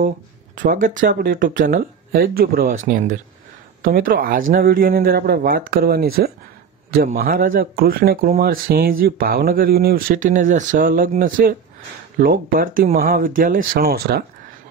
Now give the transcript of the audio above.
સ્વાગત છે આપણી યુટ્યુબ ચેનલ એજ્યુ પ્રવાસની અંદર. તો મિત્રો, આજના વિડીયોની અંદર આપણે વાત કરવાની છે જે મહારાજા કૃષ્ણકુમાર સિંહજી ભાવનગર યુનિવર્સિટીને જે સંલગ્ન છે લોકભારતી મહાવિદ્યાલય સણોસરા.